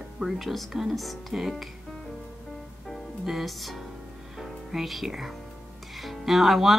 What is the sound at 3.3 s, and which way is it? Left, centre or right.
Speech, centre.